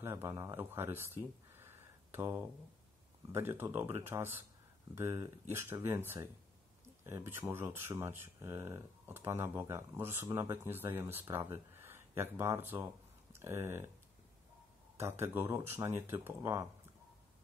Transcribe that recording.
Chleba na Eucharystii, to będzie to dobry czas, by jeszcze więcej być może otrzymać od Pana Boga. Może sobie nawet nie zdajemy sprawy, jak bardzo ta tegoroczna nietypowa